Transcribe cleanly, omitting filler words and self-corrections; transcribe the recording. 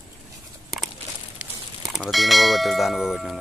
మళ్ళీ దీన్ని పోగొట్టారు, దాన్ని పోగొట్టిన.